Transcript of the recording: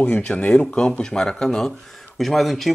Rio de Janeiro, Campus Maracanã. Os mais antigos.